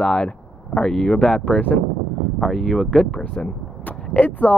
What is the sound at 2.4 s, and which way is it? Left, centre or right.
Speech, centre.